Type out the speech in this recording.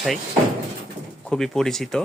খুবই পরিচিত।